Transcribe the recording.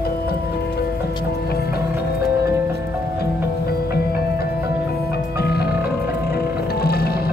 (no speech)